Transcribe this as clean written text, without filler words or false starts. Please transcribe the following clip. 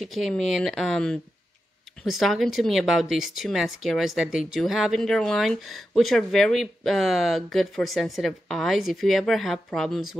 She came in, was talking to me about these two mascaras that they do have in their line, which are very good for sensitive eyes. If you ever have problems